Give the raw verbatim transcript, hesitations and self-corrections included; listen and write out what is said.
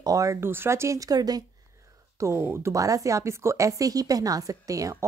और दूसरा चेंज कर दें, तो दोबारा से आप इसको ऐसे ही पहना सकते हैं।